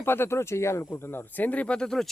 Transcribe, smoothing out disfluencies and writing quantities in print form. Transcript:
పద్ధతిలో చేయాలనుకుంటున్నారు. సేంద్రియ పద్ధతిలో.